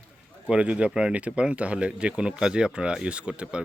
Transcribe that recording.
করে যদি আপনারা নিতে পারেন তাহলে যে কোনো কাজে আপনারা ইউজ করতে পারবেন।